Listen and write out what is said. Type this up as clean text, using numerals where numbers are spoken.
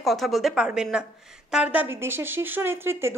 কথা বলতে পারবেন না। তার দাবি, দেশের শীর্ষ নেতৃত্বে।